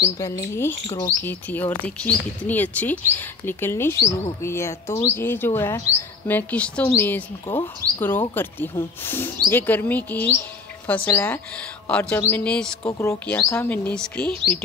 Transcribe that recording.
दिन पहले ही ग्रो की थी और देखिए कितनी अच्छी निकलनी शुरू हो गई है। तो ये जो है मैं किश्तों में इसको ग्रो करती हूँ। ये गर्मी की फसल है और जब मैंने इसको ग्रो किया था मैंने इसकी वीडियो।